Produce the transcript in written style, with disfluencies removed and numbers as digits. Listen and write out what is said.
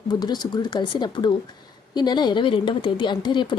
బుధుడు శుక్రుడు కలిసినప్పుడు ఈ నెల 22వ తేదీ అంటే రేపు.